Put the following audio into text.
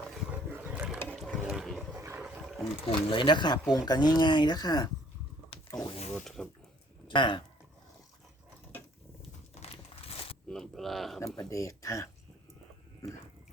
ปรุงเลยนะคะ ปรุงกันง่ายๆนะคะ ปรุงรสครับ อ่า น้ำปลาครับ น้ำปลาแดกค่ะ